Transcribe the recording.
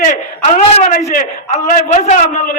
আল্লায় বানাইছে, আল্লায় পয়সা আপনার লগে।